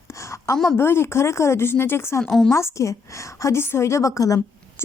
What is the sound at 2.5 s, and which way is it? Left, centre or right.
Speech, left.